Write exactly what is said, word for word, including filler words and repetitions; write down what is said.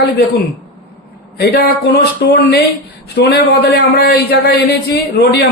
খালি দেখুন, এটা কোনো স্টোন নেই, স্টোনের বদলে আমরা এই জায়গায় এনেছি রোডিয়াম।